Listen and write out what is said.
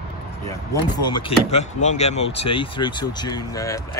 Yeah, one former keeper, long MOT through till June.